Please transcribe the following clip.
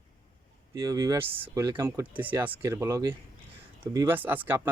প্রিয় viewers, welcome করতেছি আজকের ব্লগে। তো ভিউয়ার্স, আজকে আপনার